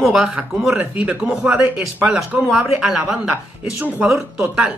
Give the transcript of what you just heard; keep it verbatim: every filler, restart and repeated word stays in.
Baja, cómo recibe, cómo juega de espaldas, cómo abre a la banda. Es un jugador total.